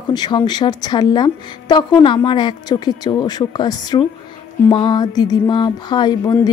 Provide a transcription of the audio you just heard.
যখন সংসার ছাড়লাম তখন আমার এক চোখে শোকাশ্রু, মা, দিদিমা, ভাই বোনদের।